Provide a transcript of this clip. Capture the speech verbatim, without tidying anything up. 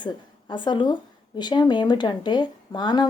అసలు విషయమేమిటంటే మానవ.